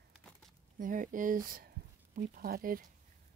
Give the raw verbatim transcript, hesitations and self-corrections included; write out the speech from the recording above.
There it is, repotted.